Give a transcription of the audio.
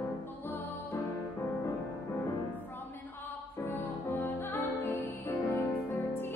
Below. From an opera wannabe 13.